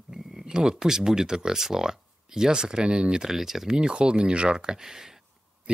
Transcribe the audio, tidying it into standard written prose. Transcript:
Ну вот пусть будет такое слово. Я сохраняю нейтралитет. Мне не холодно, не жарко.